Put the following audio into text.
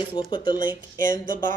We'll put the link in the box.